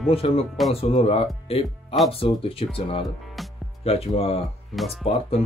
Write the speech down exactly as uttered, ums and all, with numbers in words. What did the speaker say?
Bun, și anume cu pană sonoră e absolut excepțională, ceea ce m-a, m-a spart, pentru